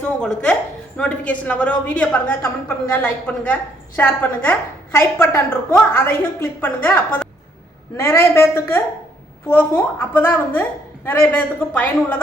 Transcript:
உங்களுக்கு நோட்டிஃபிகேஷனில் வரும். வீடியோ பாருங்கள், கமெண்ட் பண்ணுங்கள், லைக் பண்ணுங்கள், ஷேர் பண்ணுங்கள். ஹைப் பட்டன் இருக்கும், அதையும் கிளிக் பண்ணுங்கள். அப்போ நிறைய பேர்த்துக்கு போகும். அப்போ தான் வந்து நிறைய பேர்த்துக்கு பயனுள்ளதாக.